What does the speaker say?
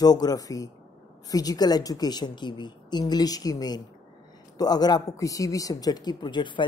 Geography, physical education की भी, English की मेन। तो अगर आपको किसी भी सब्जेक्ट की प्रोजेक्ट फाइल।